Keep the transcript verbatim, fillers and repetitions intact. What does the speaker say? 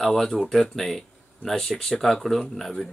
आवाज उठत नाही, ना शिक्षकाकडून ना.